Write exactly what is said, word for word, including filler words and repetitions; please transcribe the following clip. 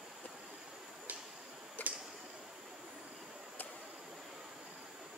(no speech)